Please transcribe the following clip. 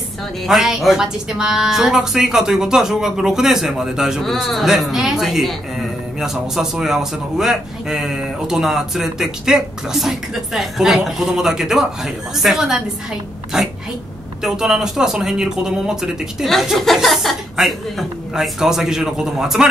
そうです。はい、お待ちしてます。小学生以下ということは小学6年生まで大丈夫ですので、ぜひ、皆さんお誘い合わせの上、大人連れてきてください。ください。子供だけでは入れません。そうなんです。はい。はい。で、大人の人はその辺にいる子供も連れてきて大丈夫です。はい。はい、川崎中の子供集まれ。